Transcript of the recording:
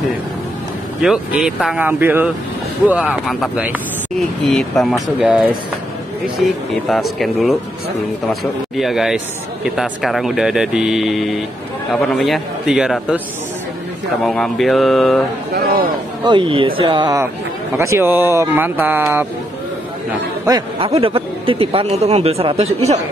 Yuk kita ngambil. Wah, mantap guys. Kita masuk guys. Ini sih kita scan dulu sebelum kita masuk. Dia guys, kita sekarang udah ada di apa namanya? 300. Kita mau ngambil. Oh iya, siap. Makasih Om, mantap. Nah, oh ya, aku dapat titipan untuk ngambil 100. Iso.